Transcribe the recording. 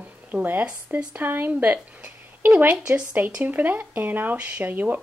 less this time. But anyway, just stay tuned for that and I'll show you what